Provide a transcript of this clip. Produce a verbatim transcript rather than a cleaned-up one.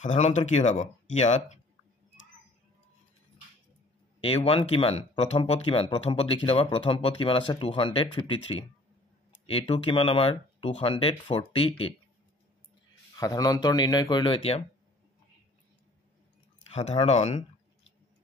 সাধাৰণ অন্তৰ কি ওলাব ইয়াত? এ ওৱান কিমান? প্ৰথম পদ কিমান? প্ৰথম পদ লিখি ল'বা। প্ৰথম পদ কিমান আছে? Two hundred fifty three. A two কিমান আমাৰ? Two hundred forty eight. সাধাৰণ অন্তৰ নিৰ্ণয় কৰিলোঁ। এতিয়া সাধাৰণ।